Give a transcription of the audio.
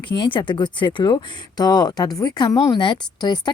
Zamknięcia tego cyklu, to ta dwójka monet to jest